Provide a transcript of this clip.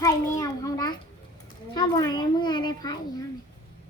ไผ่แมวเฮาได้ เฮาบ่ให้เมื่อได้ไผ่เฮานะ